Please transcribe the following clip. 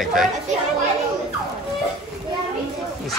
Okay.